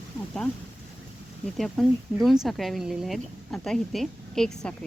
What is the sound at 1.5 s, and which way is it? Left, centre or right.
Speech, centre.